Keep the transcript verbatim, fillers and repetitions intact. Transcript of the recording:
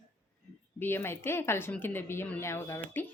బియ్యం అయితే కలశం కింద బియ్యం ఉన్నావు కాబట్టి.